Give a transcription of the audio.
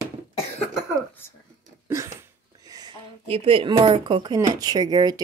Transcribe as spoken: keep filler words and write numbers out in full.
You put more coconut sugar to